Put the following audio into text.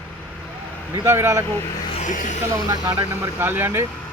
మిగతా వివరాలకు డిస్క్రిప్షన్లో ఉన్న కాంటాక్ట్ నెంబర్కి కాల్ చేయండి.